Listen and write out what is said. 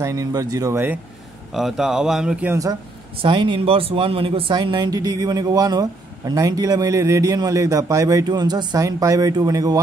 Sine inverse 0 भए त अब हाम्रो के हुन्छ? साइन इन्भर्स 1 भनेको साइन 90 डिग्री भनेको 1 हो। 90लाई मैले रेडियनमा लेख्दा पाइ बाई 2 हुन्छ। Sine pi by 2 भनेको।